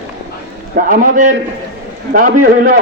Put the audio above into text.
তা আমাদের দাবি হইল।